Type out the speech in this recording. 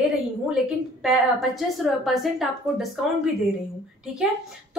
रही हूँ, लेकिन 25% आपको डिस्काउंट भी दे रही हूँ, ठीक है। तो।